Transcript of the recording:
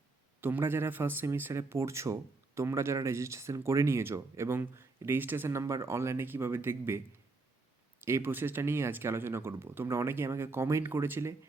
তোমরা যারা ফার্স্ট সেমিস্টারে পড়ছো, তোমরা যারা রেজিস্ট্রেশন করে নিয়েছো এবং রেজিস্ট্রেশন নাম্বার অনলাইনে কীভাবে দেখবে, এই প্রসেসটা নিয়ে আজকে আলোচনা করব। তোমরা অনেকেই আমাকে কমেন্ট করেছিলে।